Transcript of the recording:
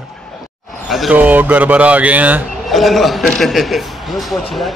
तो गड़बड़ आ गए हैं।